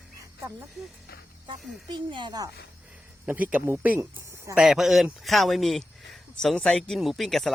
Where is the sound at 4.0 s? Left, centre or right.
Right.